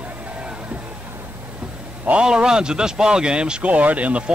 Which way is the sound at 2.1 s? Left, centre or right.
Centre.